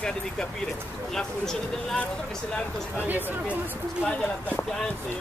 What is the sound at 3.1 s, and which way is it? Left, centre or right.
Speech, right.